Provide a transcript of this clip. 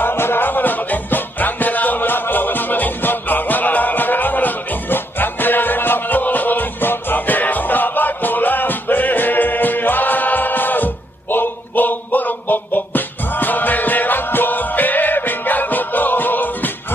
Estaba con hambre. Bom, bom, bom, bom, bom. No me levanto, que venga el doctor.